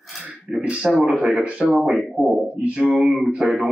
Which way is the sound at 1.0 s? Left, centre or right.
Right.